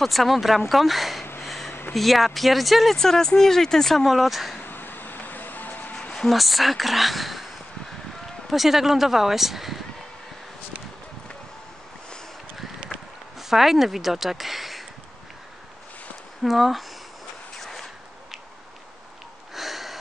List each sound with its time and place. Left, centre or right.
0.0 s speech: centre
1.4 s a sound: centre
1.7 s a sound: left
2.0 s speech: centre
4.6 s vehicle: left
6.1 s speech: centre
8.5 s speech: centre
12.5 s a sound: centre
16.4 s speech: centre
17.6 s zipper: centre
19.5 s sniff: centre